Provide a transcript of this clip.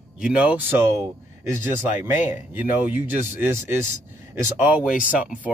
You know, so it's just like, man, you know, you just, it's always something for